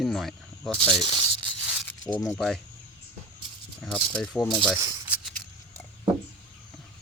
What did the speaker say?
นิดหน่อยก็ใส่ โฟมลงไป นะครับใส่โฟมลงไป